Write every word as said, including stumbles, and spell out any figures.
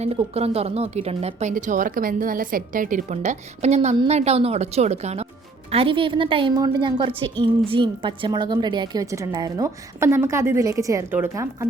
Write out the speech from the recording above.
എന്റെ കുക്കറൊന്ന് തുറന്ന് നോക്കിയിട്ടുണ്ട്. അപ്പോൾ അതിന്റെ ചോറൊക്കെ വെന്ത് നല്ല സെറ്റായിട്ടിരിപ്പുണ്ട്. അപ്പം ഞാൻ നന്നായിട്ട് ഒന്ന് ഉടച്ചു കൊടുക്കുകയാണ്. അരി വേവുന്ന ടൈം കൊണ്ട് ഞാൻ കുറച്ച് ഇഞ്ചിയും പച്ചമുളകും റെഡിയാക്കി വെച്ചിട്ടുണ്ടായിരുന്നു. അപ്പം നമുക്കത് ഇതിലേക്ക് ചേർത്ത് കൊടുക്കാം. അത്.